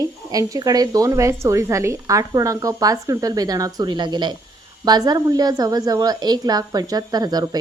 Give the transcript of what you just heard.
यांच्याकडे दोन वेळेस चोरी झाली. 8.5 क्विंटल बेदाणा चोरीला गेलाय. बाजार मूल्य जवळजवळ 1,75,000 रुपये.